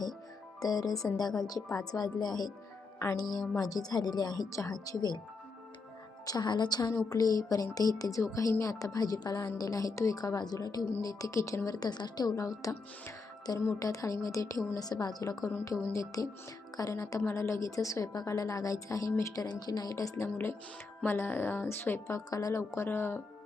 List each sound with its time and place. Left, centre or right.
0.6 s a woman's voice: left
6.2 s a woman's voice: left
6.9 s a woman's voice: left
8.2 s a woman's voice: left
10.2 s speech: left
11.0 s a woman's voice: left
12.3 s speech: left
14.8 s a woman's voice: left
19.5 s a woman's voice: left
20.2 s speech: left
22.0 s speech: left